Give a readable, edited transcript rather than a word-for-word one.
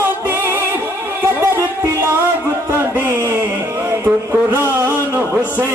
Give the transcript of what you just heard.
قدر تلاوتاں دی، توں قرآن حسین۔